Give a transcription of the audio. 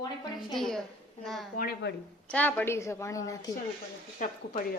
ના. પાણી પડ્યું. ચા પડ્યું છે, પાણી નથી. ટપકું પડ્યું.